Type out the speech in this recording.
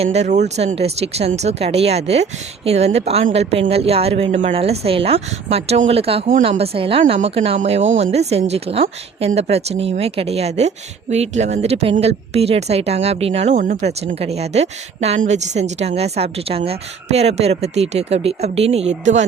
எந்த rules and ரெஸ்ட்ரிக்ஷன்ஸும் கிடையாது. இது வந்து ஆண்கள் பெண்கள் யார் வேண்டுமானாலும் செய்யலாம். மற்றவங்களுக்காகவும் நம்ம செய்யலாம், நமக்கு நாமவும் வந்து செஞ்சுக்கலாம். எந்த பிரச்சனையுமே கிடையாது. வீட்டில் வந்துட்டு பெண்கள் பீரியட்ஸ் ஆகிட்டாங்க அப்படின்னாலும் ஒன்றும் பிரச்சனை கிடையாது. நான்வெஜ் செஞ்சுட்டாங்க, சாப்பிட்டுட்டாங்க, பேரை பேரை பற்றிட்டு அப்படி அப்படின்னு எதுவாக.